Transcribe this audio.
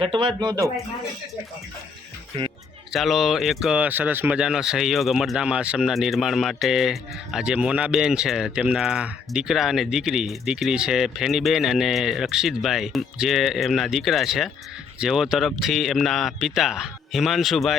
ઘટવા જ ન દઉં. ચાલો, એક સરસ મજાનો સહયોગ અમરધામ આશ્રમના નિર્માણ માટે આજે મોનાબેન છે, તેમના દીકરા અને દીકરી, દીકરી છે ફેનીબેન અને રક્ષિતભાઈ જે એમના દીકરા છે, જેઓ તરફથી એમના પિતા હિમાંશુભાઈ.